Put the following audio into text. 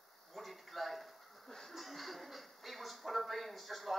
Wooded glade. He was full of beans just like.